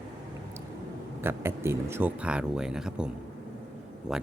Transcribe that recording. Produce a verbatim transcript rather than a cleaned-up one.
กับแอดตีนำโชคพารวยนะครับผม วัน